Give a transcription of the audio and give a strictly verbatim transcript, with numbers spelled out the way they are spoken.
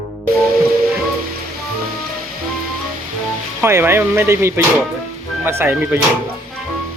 ห้อยไว้มันไม่ได้มีประโยชน์เลยมาใส่มีประโยชน์หรอ